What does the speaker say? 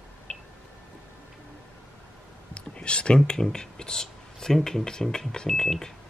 He's thinking, it's thinking, thinking, thinking.